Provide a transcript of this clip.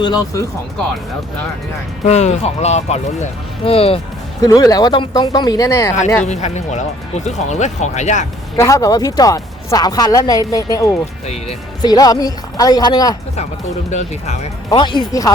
คือเราซื้อของก่อนแล้วง่าย เออ ซื้อของรอก่อนรถเลย เออ คือรู้อยู่แล้วว่าต้องมีแน่ๆคันเนี้ย คือมีแผนในหัวแล้วอะกูซื้อของกันเว้ยของหายาก ก็เท่ากับว่าพี่จอดสามคันแล้วในอู่ สี่เลย สี่แล้วเหรอมีอะไรอีกคันหนึ่งอะ ก็สามประตูเดิมๆสีขาวไง อ๋ออีขาว.